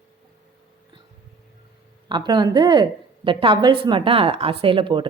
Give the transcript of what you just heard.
அப்புறம் வந்து இந்த டவல்ஸ் மட்டும் அசையில் போட்டு.